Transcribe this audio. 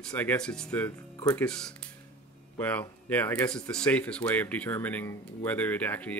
I guess it's the quickest, well, yeah, I guess it's the safest way of determining whether it actually